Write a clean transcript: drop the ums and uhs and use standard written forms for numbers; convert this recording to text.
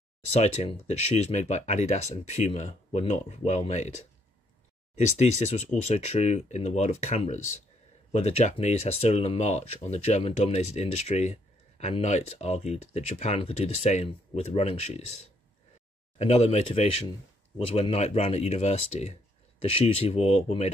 citing that shoes made by Adidas and Puma were not well made. His thesis was also true in the world of cameras, where the Japanese had stolen a march on the German-dominated industry, and Knight argued that Japan could do the same with running shoes. Another motivation was when Knight ran at university. The shoes he wore were made